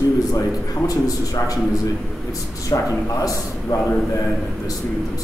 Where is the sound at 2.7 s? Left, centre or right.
Left.